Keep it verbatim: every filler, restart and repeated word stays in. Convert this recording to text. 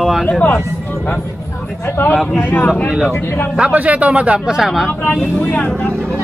Bagong surak nila. Oh. Tapos ito, madam, kasama?